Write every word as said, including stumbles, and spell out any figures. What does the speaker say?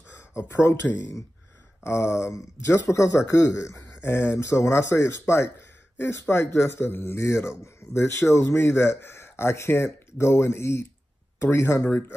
of protein, um, just because I could. And so when I say it spiked, it spiked just a little. That shows me that I can't go and eat three hundred.